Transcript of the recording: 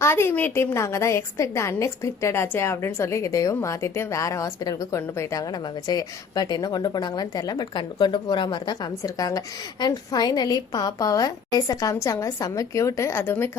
அதையுமே டீம் நாங்கள் தான் எக்ஸ்பெக்ட் அன்எக்ஸ்பெக்டட் ஆச்சே அப்படின்னு சொல்லி இதையும் மாற்றிட்டு வேற ஹாஸ்பிட்டலுக்கு கொண்டு போயிட்டாங்க நம்ம விஜய். பட் என்ன கொண்டு போனாங்களான்னு தெரியல, பட் கொண்டு போகிற மாதிரி தான் காமிச்சிருக்காங்க. அண்ட் ஃபைனலி பாப்பாவை பேச காமிச்சாங்க. செம்ம க்யூட்டு. அதுவுமே.